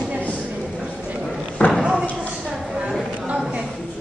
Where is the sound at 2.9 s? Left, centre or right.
Right.